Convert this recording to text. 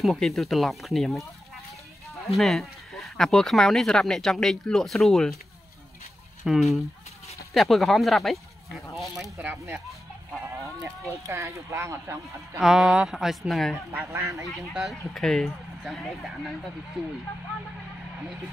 ឈ្មោះគេទៅត្រឡប់គ្នាមិនណែអាពណ៌ខ្មៅនេះសម្រាប់អ្នកចង់ដេកលក់ស្រួលតែអាពណ៌ក្រហមសម្រាប់អី? អាក្រហមមិញសម្រាប់អ្នកធ្វើការយប់ឡើងអត់ចង់ អូឲ្យហ្នឹងហើយ បើកឡានអីចឹងទៅ។ អូខេ ចង់ដេកដាក់ហ្នឹងទៅវាជួយអានេះ។